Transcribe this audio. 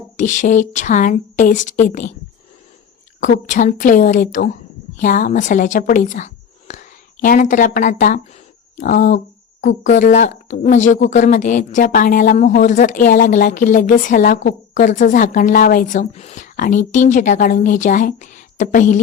अतिशय छान टेस्ट येते, खूप छान फ्लेवर येतो ह्या मसाल्याच्या पुडीचा. यानंतर आपण आता कुकरला म्हणजे कुकरमध्ये ज्या पाण्याला मोहोर जर यायला लागला की लगेच ह्याला कुकरचं झाकण लावायचं आणि 3 शिट्या काढून घ्यायच्या आहे. तर पहिली.